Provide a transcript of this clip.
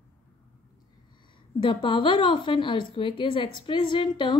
The power of an earthquake is expressed in terms